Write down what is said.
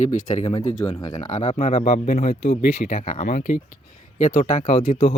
20 তারিখের মধ্যে জয়েন হয়ে যান। আর আপনারা ভাববেন হয়তো বেশি টাকা, আমাকে এত টাকাও দিতে।